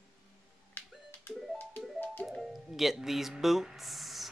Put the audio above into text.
Get these boots.